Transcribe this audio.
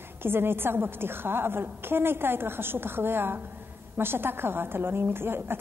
כי זה נעצר בפתיחה, אבל כן הייתה התרחשות אחרי מה שאתה קראת לו. אני.